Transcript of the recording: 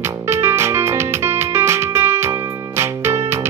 (no speech)